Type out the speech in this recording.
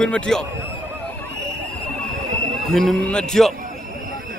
Kuïn Matiɔp. Kuïn Matiɔp.